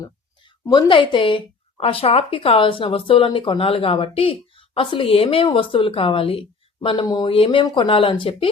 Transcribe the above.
ముందైతే ఆ షాప్కి కావాల్సిన వస్తువులన్నీ కొనాలి కాబట్టి అసలు ఏమేమి వస్తువులు కావాలి, మనము ఏమేమి కొనాలని చెప్పి.